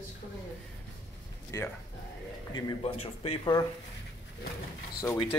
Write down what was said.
Yeah. Give me a bunch of paper. So we take.